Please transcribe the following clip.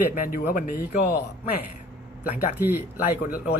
เดตแมนยูครับวันนี้ก็แม่หลังจากที่ไล่กดโดน